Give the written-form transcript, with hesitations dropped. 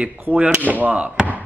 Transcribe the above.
で、こうやるのは、